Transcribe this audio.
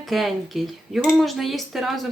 М'якенький. Його можна їсти разом.